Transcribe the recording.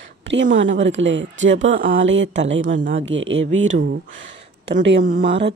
பிரியமானவர்களே, ஜெப ஆலய தலைவன் ஆகிய யவீரு தன்னுடைய மர